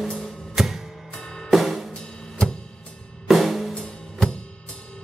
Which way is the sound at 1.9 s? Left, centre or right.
Centre.